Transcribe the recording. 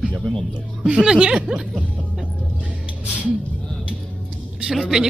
Ja bym oddał. No nie? Już lepiej nie.